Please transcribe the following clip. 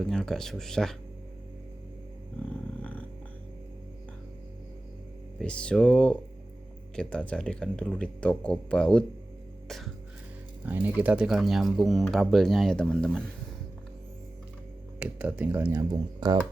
Agak susah. Nah, besok kita carikan dulu di toko baut. Nah, ini kita tinggal nyambung kabelnya ya teman-teman. Kita tinggal nyambung.